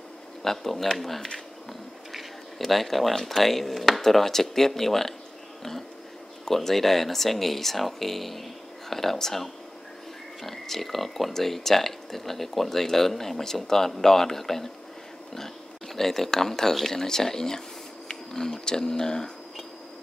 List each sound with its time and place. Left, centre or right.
0.4 s speech: centre
1.7 s a sound: centre
3.2 s speech: centre